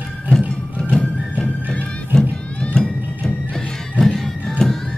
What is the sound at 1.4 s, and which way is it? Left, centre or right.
Music, left.